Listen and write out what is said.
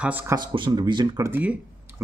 खास खास question revision कर दिए।